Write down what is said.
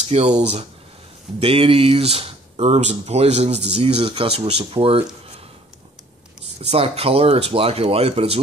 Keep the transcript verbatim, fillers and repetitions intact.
Skills, deities, herbs and poisons, diseases, customer support. It's not color, it's black and white, but it's